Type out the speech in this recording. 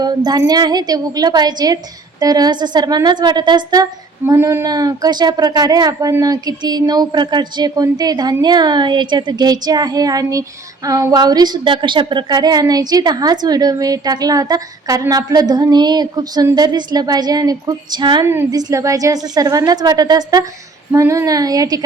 धान्य आहे ते उगलं पाहिजेत, तर असं सर्वांनाच वाटत असतं. म्हणून कशा प्रकारे आपण किती 9 प्रकारचे कोणते धान्य याच्यात घ्यायचे आहे आणि वावरीसुद्धा कशा प्रकारे आणायची, तर हाच व्हिडिओ मी टाकला होता. कारण आपलं धन हे खूप सुंदर दिसलं पाहिजे आणि खूप छान दिसलं पाहिजे असं सर्वांनाच वाटत असतं. म्हणून या ठिकाणी.